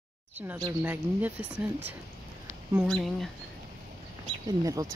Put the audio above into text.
Another magnificent morning in Middletown.